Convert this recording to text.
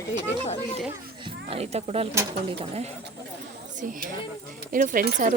ಇದೆ, ಖಾಲಿ ಇದೆ. ಅನಿತಾ ಕೂಡ ಅಲ್ಲಿ ಕೂತ್ಕೊಂಡಿದ್ದಾಳೆ. ಸಿ, ಇನ್ನು ಫ್ರೆಂಡ್ಸ್ ಯಾರು.